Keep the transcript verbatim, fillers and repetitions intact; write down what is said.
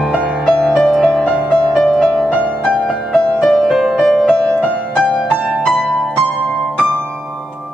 (no speech)